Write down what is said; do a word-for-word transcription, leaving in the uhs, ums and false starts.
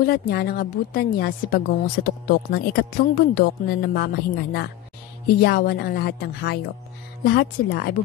Gulat niya nang abutan niya si Pagong sa tuktok ng ikatlong bundok na namamahinga na. Hiyawan ang lahat ng hayop. Lahat sila ay.